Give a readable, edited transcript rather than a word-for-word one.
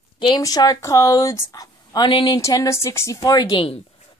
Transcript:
GameShark codes on a Nintendo 64 game.